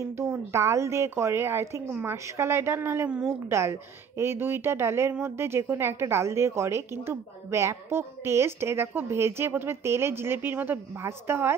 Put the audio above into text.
কিন্তু ডাল দিয়ে করে, I think মাসকালাই ডাল নাহলে মুগ ডাল, এই দুইটা ডালের মধ্যে যে কোনো একটা ডাল দিয়ে করে, কিন্তু ব্যাপক টেস্ট। এই দেখো ভেজে প্রথমে তেলে জিলেপির মতো ভাজতে হয়।